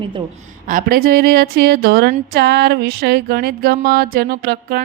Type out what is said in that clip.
મિત્રો, આપણે જોઈ રહ્યા છીએ ધોરણ 4, વિષય ગણિત ગમત, જેનું પ્રકરણ.